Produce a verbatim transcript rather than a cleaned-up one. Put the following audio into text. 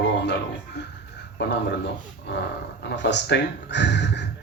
வந்தாலும் பண்ணாமல் இருந்தோம். ஆனால் ஃபஸ்ட் டைம்.